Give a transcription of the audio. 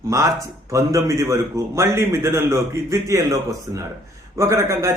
మార్చి 19 వరకు మళ్ళీ మిథునంలోకి ద్వితీయంలోకి వస్తున్నాడు. ఒక రకంగా.